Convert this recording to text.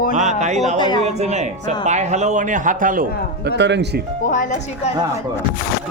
हा, काही लावायचं नाही. पाय हलव आणि हात हलव तर तरंगशील. पोहायला शिकायला पाहिजे.